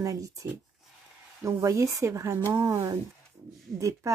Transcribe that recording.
Donc, vous voyez, c'est vraiment des